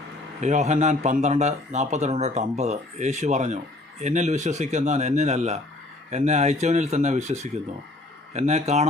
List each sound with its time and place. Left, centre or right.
0.4 s speech: right